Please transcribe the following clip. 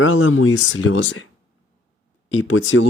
Мої сльози і поцілувала.